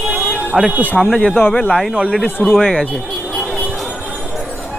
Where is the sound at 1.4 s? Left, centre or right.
Left.